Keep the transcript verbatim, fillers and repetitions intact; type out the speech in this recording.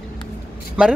Mari.